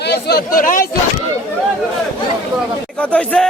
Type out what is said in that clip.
কত হয়েছে?